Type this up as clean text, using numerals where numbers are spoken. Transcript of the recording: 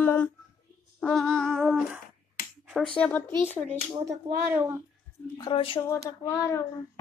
Чтобы все подписывались. Вот аквариум. Короче, вот аквариум.